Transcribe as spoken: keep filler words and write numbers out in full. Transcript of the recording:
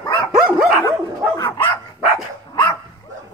(no speech)